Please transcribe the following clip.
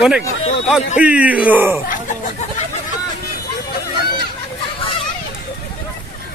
Kuning. Oh, iya.